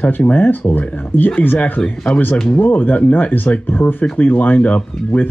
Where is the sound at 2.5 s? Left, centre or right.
Left.